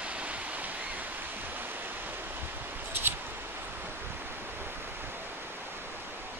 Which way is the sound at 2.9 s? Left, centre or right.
Right.